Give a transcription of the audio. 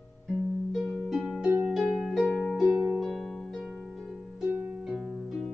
(no speech)